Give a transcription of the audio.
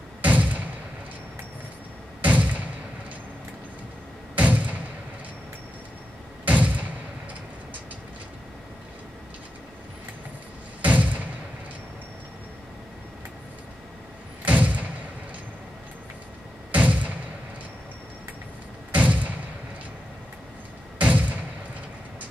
(no speech)